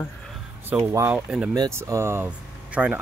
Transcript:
So while in the midst of trying to